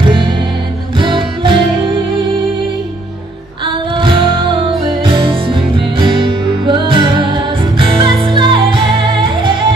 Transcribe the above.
Band will play, I'll always remember us this way.